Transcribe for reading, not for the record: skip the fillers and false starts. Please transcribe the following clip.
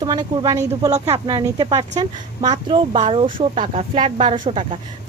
বর্তমানে কুরবানি ঈদ উপলক্ষে আপনারা নিতে পারছেন মাত্র 1200 টাকা, ফ্ল্যাট 1200 টাকা।